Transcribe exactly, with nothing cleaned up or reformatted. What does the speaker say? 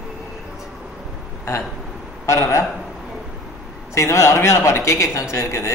ஆ பாடுறதா? சரி, இந்த மாதிரி அருமையான பாட்டு கே கே சாங்ஸ்ல இருக்குது.